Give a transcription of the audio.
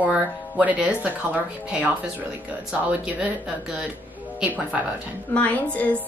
For what it is, the color payoff is really good. So I would give it a good 8.5 out of 10. Mine's is